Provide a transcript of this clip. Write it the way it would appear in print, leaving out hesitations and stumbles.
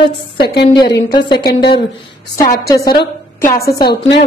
Second year, inter second year start చేశారు, classes అవుతున్నాయి.